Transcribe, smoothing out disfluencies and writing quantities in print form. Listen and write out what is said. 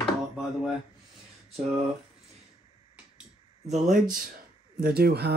By the way. So the lids, they do have.